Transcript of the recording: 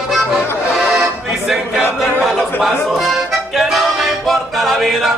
Dicen que ando en malos pasos, que no me importa la vida.